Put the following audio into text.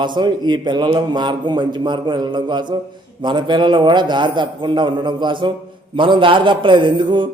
కోసం ఈ పిల్లల మార్గం మంచి మార్గం వెళ్ళడం కోసం, మన పిల్లలు కూడా దారి తప్పకుండా ఉండడం కోసం. మనం దారి తప్పలేదు ఎందుకు?